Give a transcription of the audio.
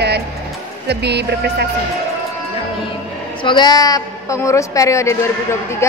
Dan lebih berprestasi. Amin. Semoga pengurus periode 2023.